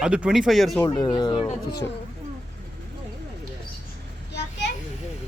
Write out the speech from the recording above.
ಅದು 25 years old fish. ಯಾಕೆ?